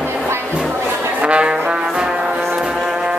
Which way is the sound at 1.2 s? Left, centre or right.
Right.